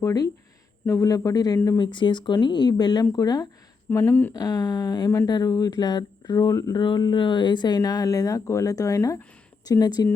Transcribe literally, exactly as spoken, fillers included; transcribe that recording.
పొడి, నువ్వుల పొడి రెండు మిక్స్ చేసుకొని ఈ బెల్లం కూడా మనం ఏమంటారు ఇట్లా రోల్ రోల్ వేసైనా లేదా కోలతో అయినా చిన్న చిన్న.